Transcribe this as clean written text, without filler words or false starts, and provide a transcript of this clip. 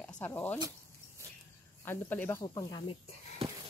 Asarol. Ano pala iba kong panggamit.